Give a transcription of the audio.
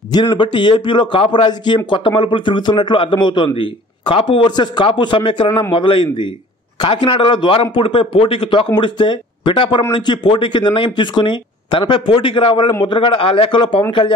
దీనిని బట్టి ఏపీలో కాపు రాజకీయం కొత్త మలుపులు తిరుగుతున్నట్లు అర్థమవుతోంది. కాపు వర్సెస్ కాపు సమీకరణం మొదలైంది. కాకినాడలో ద్వారంపూడిపై పోటీకి తోకముడిస్తే పిఠాపురం నుంచి పోటీకి నిర్ణయం తీసుకుని తనపై పోటీకి రావాలని ముద్రగడ ఆ లేఖలో పవన్ కళ్యాణ్.